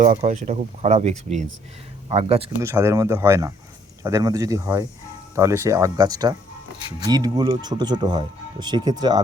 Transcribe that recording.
আখ হয়, সেটা খুব খারাপ এক্সপিরিয়েন্স। আখ গাছ কিন্তু ছাদের মধ্যে হয় না। ছাদের মধ্যে যদি হয় তাহলে সেই আখ গাছটা গিটগুলো ছোটো ছোটো হয়, তো সেক্ষেত্রে আখ।